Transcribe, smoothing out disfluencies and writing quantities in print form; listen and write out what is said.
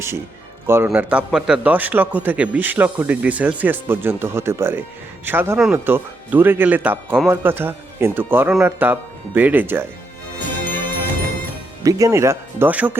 বেশি। করোনার তাপমাত্রা 10 লক্ষ থেকে 20 লক্ষ ডিগ্রি সেলসিয়াস পর্যন্ত হতে পারে। সাধারণত দূরে গেলে তাপ কমার কথা, কিন্তু করোনার তাপ বেড়ে যায়। বিজ্ঞানীরা দশকের